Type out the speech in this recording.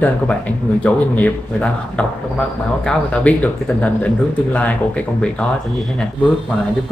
Trên của bạn, người chủ doanh nghiệp, người ta đọc trong bản báo cáo, người ta biết được cái tình hình định hướng tương lai của cái công việc đó sẽ như thế nào. Bước mà giúp.